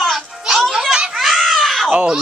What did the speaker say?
Oh, no! Ow! Oh.